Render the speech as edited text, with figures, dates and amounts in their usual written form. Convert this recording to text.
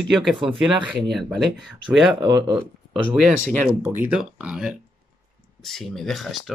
Sitio que funciona genial, ¿vale? Os voy a enseñar un poquito. A ver si me deja esto.